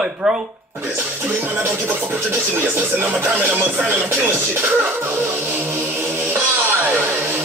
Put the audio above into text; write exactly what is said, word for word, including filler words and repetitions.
Bro. This. Give me mine, I don't give a fuck what tradition is. Listen, I'm a diamond, I'm a sign, and I'm killing shit.